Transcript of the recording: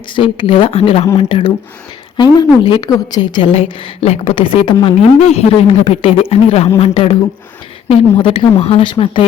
చేయట్లేదా అని రామ్ అంటాడు. అయినా నువ్వు లేట్గా వచ్చాయి చెల్లై, లేకపోతే సీతమ్మ నిన్నే హీరోయిన్గా పెట్టేది అని రామ్ అంటాడు. నేను మొదటగా మహాలక్ష్మి అత్తయ్య.